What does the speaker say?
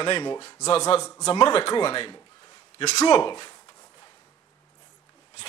Ne imao, za mrve kruha ne imao. Ješ čuo bol?